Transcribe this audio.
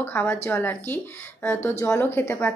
খাওয়ার জল আর কি, তো জলও খেতে পারছে।